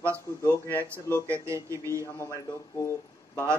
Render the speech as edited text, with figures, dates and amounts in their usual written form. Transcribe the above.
पास कोई डॉग है, अक्सर लोग कहते हैं कि भी हम हमारे डॉग को बाहर।